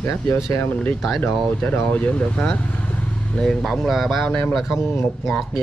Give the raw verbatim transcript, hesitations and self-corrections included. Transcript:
Gáp vô xe mình đi tải đồ, chở đồ gì cũng được hết. Niền bọng là bao anh em là không một ngọt gì.